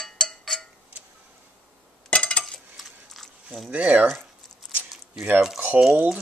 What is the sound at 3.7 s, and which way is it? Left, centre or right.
Speech, right.